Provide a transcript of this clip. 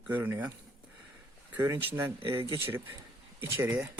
Görünüyor. Körün içinden geçirip içeriye.